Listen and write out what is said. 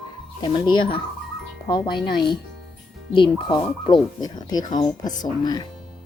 แต่มะลิค่ะเพาะไว้ใน ดินเพาะปลูกเลยค่ะ ที่เขาผสมมา